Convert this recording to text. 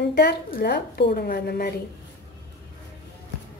சென்டரில் போடுங்க அந்த மாதிரி.